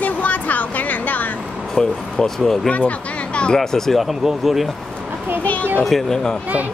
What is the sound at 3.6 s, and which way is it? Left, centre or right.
Speech, centre.